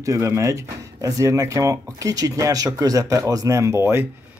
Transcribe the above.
Sütőbe megy, ezért nekem a kicsit nyers a közepe az nem baj.